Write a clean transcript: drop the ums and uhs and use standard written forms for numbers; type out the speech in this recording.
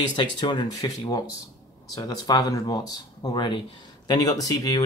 These takes 250 watts, so that's 500 watts already. Then you got the CPU.